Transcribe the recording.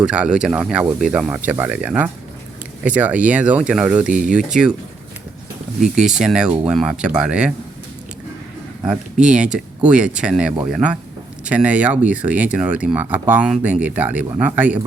ထားလို့ကျွန်တော်မျှဝေပေးသွားမှာဖြစ်ပါတယ်ဗျာနော်အဲကြောင့်အရင်ဆုံးကျွန်တော်တို့ဒီ YouTube application ထဲကိုဝင်မှာဖြစ်ပါတယ်။ပြီးရင်ကိုယ့်ရဲ့ channel ပေါ့ဗျာနော်။ channel ရောက်ပြီဆိုရင်ကျွန်တော်တို့ဒီမှာအပေါင်းသင်္ကေတလေးပေါ့နော်။အဲ့ဒီအ